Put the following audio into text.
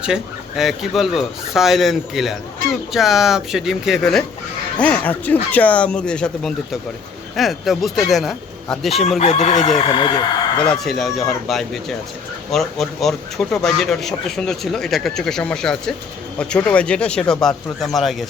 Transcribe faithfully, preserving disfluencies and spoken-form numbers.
হচ্ছে কি বলবো, সাইলেন্ট কিলার। চুপচাপ সে ডিম খেয়ে ফেলে, হ্যাঁ, আর চুপচাপ মুরগিদের সাথে বন্ধুত্ব করে, হ্যাঁ, তো বুঝতে দেয় না। আর দেশি মুরগি ওদের এই যে এখানে ওই যে গলা ছিল, ওই যে ওর ভাই বেঁচে আছে, ওর ওর ওর ছোটো ভাই যেটা, ওটা সবচেয়ে সুন্দর ছিল, এটা একটা চোখের সমস্যা আছে। ওর ছোটো ভাই যেটা, সেটা বার্ড ফ্লুতে মারা গেছে।